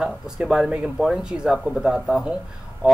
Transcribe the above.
उसके बारे में एक इम्पॉर्टेंट चीज़ आपको बताता हूँ।